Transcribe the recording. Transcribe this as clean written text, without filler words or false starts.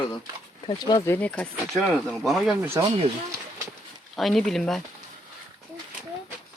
Kaçmaz be, ne kaçsın. Kaçar aradan. Bana gelmiyor, sana mı gelecek? Ay ne bileyim ben.